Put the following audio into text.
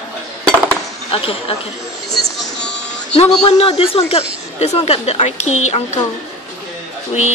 Okay. No, Papa, no. This one got the Arky uncle. We.